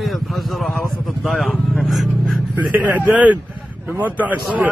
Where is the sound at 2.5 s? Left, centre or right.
Right.